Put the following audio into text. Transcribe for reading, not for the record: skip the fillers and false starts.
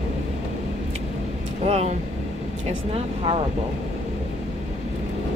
Well, it's not horrible.